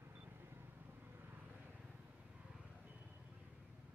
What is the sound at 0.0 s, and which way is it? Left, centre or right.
Vehicle, right.